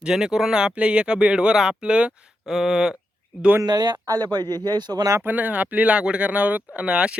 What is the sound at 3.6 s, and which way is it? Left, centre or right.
Speech, right.